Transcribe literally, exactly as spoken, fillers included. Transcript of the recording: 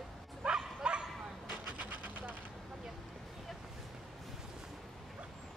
Сюда, да, ко мне. Нет.